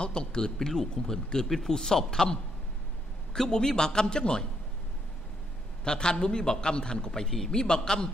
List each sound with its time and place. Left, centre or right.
0.0 s speech: left
3.3 s a man's voice: centre
5.9 s a man's voice: left